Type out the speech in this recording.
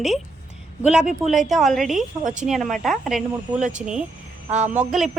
గులాబీ పూలు అయితే ఆల్రెడీ వచ్చినాయి అనమాట. 2-3 పూలు వచ్చినాయి. మొగ్గలు.